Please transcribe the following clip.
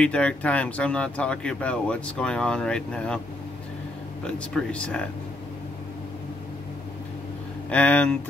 Dark times. I'm not talking about what's going on right now, but it's pretty sad. And